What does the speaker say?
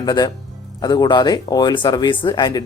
അതുകൂടാതെ oil service and.